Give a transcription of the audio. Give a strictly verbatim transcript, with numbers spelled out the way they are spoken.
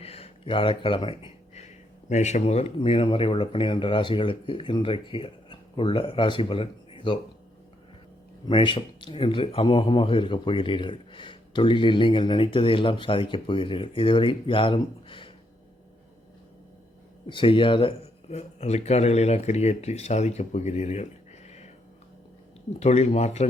வியாழக்கிழமை. மேஷம் முதல் மீனம் வரை உள்ள பன்னிரண்டு ராசிகளுக்கு இன்றைக்கு உள்ள ராசி பலன் இதோ. மேஷம், இன்று அமோகமாக இருக்கப் போகிறீர்கள். தொழிலில் நீங்கள் நினைத்ததையெல்லாம் சாதிக்கப் போகிறீர்கள். இதுவரை யாரும் செய்யாத ரெக்கார்டுகளெல்லாம் கிரியேற்றி சாதிக்கப் போகிறீர்கள். தொழில் மாற்றம்.